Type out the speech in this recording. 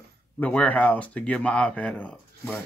the warehouse to give my iPad up. But